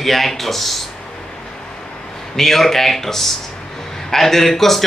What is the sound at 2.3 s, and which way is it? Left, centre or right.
Speech, centre.